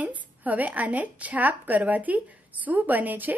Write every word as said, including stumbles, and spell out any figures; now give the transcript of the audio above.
હવે આને છાપ કરવાથી શું બને છે?